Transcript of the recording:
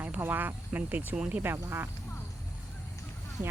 เพราะว่ามันเป็นช่วงที่แบบว่า